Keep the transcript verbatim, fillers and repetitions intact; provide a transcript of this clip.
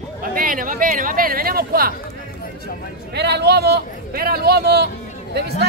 Va bene, va bene, va bene, veniamo qua. Pera l'uomo, pera l'uomo, devi stare.